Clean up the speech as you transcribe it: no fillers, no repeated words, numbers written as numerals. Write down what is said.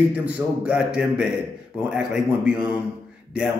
Hate them so goddamn bad. But don't act like he want to be down.